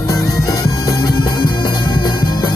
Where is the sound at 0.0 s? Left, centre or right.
Left.